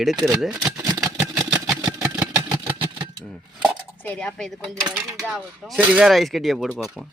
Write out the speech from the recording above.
எடுக்கிறது. சரி, அப்ப இது கொஞ்சம் வந்து இதாகட்டும். சரி, வேற ஐஸ் கட்டியை போட்டு பார்ப்போம்.